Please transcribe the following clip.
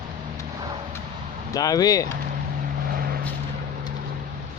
ได้พี่